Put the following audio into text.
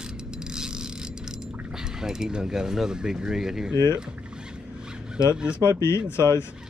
I think he done got another big red here. Yeah. This might be eating size.